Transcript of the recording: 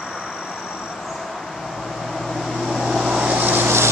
(no speech)